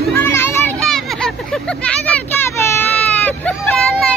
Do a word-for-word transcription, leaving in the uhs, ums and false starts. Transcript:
أنا عايز اركبها، أنا عايز اركبها.